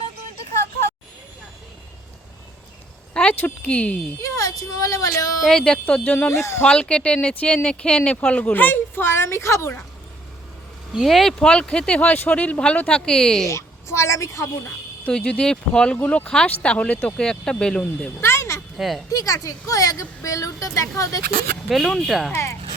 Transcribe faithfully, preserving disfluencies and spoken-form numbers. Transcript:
তুমি তো খাও খাও। এই ছুটকি, কি হয়েছে বলো বলো। এই দেখ, তোর জন্য আমি ফল কেটে এনেছি, এনে খেয়ে নে ফলগুলো। এই ফল আমি খাবো না। এই ফল খেতে হয়, শরীর ভালো থাকে। ফল আমি খাবো না। তুই যদি এই ফলগুলো খাস তাহলে তোকে একটা বেলুন দেব। তাই না? হ্যাঁ। ঠিক আছে, কই আগে বেলুনটা দেখাও দেখি। বেলুনটা? হ্যাঁ।